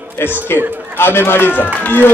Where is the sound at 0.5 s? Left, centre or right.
Right.